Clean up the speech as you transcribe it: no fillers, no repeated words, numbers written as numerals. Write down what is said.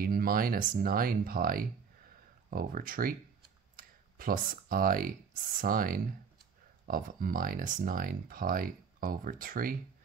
Minus 9 pi over 3 plus I sine of minus 9 pi over 3.